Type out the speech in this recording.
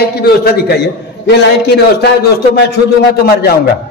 Light की व्यवस्था दिखाइए। ये लाइट की व्यवस्था है दोस्तों, मैं छू दूंगा तो मर जाऊंगा।